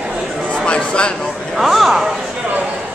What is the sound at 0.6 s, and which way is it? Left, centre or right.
Speech, left.